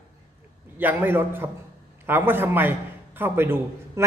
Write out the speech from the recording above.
ยังไม่ลดครับ ถามว่าทำไมเข้าไปดูใน